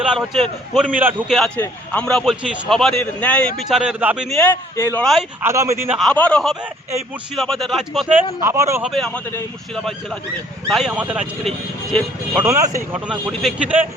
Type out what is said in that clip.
জেলার হচ্ছে কর্মীরা ঢুকে আছে। আমরা বলছি সবারই ন্যায় বিচারের দাবি নিয়ে এই লড়াই আগামী দিনে আবারও হবে এই মুর্শিদাবাদের রাজপথে, আবারও হবে আমাদের এই মুর্শিদাবাদ জেলা জুড়ে। তাই আমাদের আজকের এই যে ঘটনা, সেই ঘটনার পরিপ্রেক্ষিতে।